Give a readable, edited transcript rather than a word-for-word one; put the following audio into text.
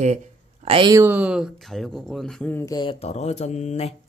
아유, 결국은 한 개 떨어졌네.